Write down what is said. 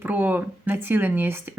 Про націленість.